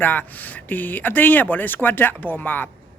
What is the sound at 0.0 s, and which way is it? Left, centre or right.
Speech, left.